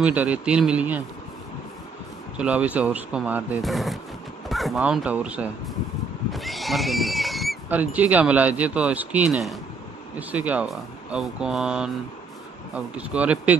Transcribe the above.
Metre, ये 3 मिली हैं। चलो अब इस हॉर्स को मार देते हैं। माउंट हॉर्स है, मर क्यों नहीं। अरे ये क्या मिला है? ये तो स्किन है, इससे क्या होगा? अब कौन, अब किसको? अरे पिग।